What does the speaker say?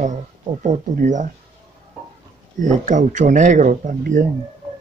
oportunidad. Y el caucho negro también.